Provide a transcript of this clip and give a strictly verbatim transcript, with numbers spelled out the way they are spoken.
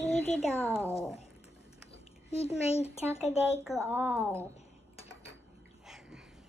Eat it all. Eat my chocolate all.